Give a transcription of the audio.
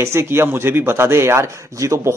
कैसे किया मुझे भी बता दे यार, ये तो बहुत।